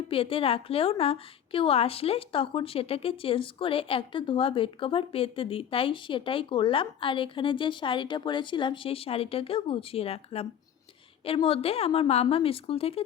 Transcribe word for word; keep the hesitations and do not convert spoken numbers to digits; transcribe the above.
পেতে রাখলেও না কেউ আসলে তখন সেটাকে চেঞ্জ করে একটা ধোয়া বেড কভার পেতে দিই, তাই সেটাই করলাম। আর এখানে যে শাড়িটা পরেছিলাম সেই শাড়িটাকেও গুছিয়ে রাখলাম। এর মধ্যে আমার মামাম স্কুল থেকে।